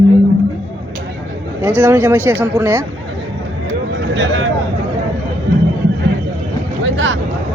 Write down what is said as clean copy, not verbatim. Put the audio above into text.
यांच्या दावणीच्या म्हशी आहे संपूर्ण या.